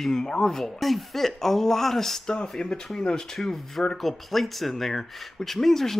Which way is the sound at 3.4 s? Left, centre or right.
Centre.